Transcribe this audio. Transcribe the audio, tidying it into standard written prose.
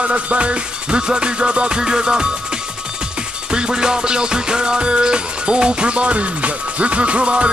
Space. Listen, DJ Brockie in the B B R B L C K I A. Move your body, listen to my.